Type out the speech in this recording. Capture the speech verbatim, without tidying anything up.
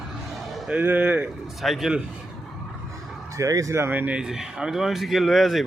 এই যে সাইকেল থুয়ে গেছিলাম এনে, এই যে আমি তোমার কে লয়ে যাই।